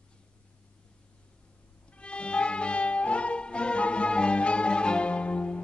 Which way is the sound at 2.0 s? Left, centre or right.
Left.